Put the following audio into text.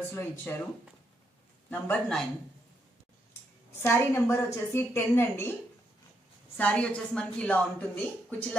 లో ఇచ్చారు. Number 9. Sari number వచ్చేసి 10 అండి. శారీ వచ్చేసి మనకి ఇలా ఉంటుంది. కుచిల.